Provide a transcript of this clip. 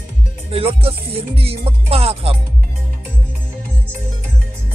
ในรถก็เสียงดีมากๆครับ